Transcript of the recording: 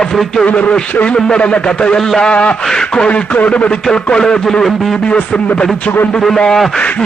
ആഫ്രിക്കയിലും റഷ്യയിലും നടന്ന കഥയല്ല. കോഴിക്കോട് മെഡിക്കൽ കോളേജിൽ MBBS പഠിച്ചുകൊണ്ടിരുന്ന